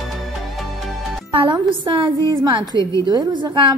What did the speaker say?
سلام دوستان عزیز، من توی ویدیو روز قبل.